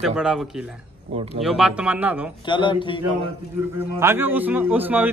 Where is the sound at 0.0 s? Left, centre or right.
Centre.